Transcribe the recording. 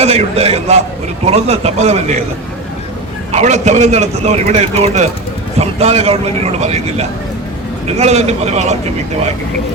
യുണ്ട് എന്ന ഒരു തുറന്ന സമ്മതമല്ലേ അത്? അവിടെ സമരം നടത്തുന്നവർ ഇവിടെ എന്തുകൊണ്ട് സംസ്ഥാന ഗവൺമെന്റിനോട് പറയുന്നില്ല? നിങ്ങൾ തന്നെ പല പ്രാവശ്യം വ്യക്തമാക്കിയിട്ടുണ്ട്.